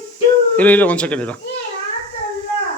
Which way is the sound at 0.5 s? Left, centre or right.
Centre.